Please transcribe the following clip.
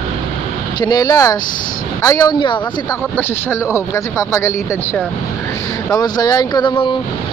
Tsinelas. Ayaw niya kasi takot na siya sa loob kasi papagalitan siya. Tapos sayain ko namang.